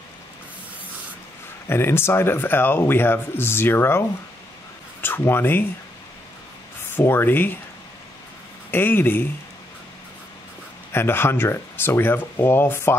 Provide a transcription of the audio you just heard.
And inside of L, we have 0, 20, 40, 80, and 100. So we have all